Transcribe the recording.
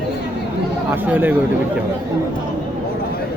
80 হলে এই গরুটি বিক্রি হবে।